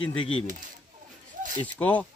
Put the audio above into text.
जिंदगी में इसको।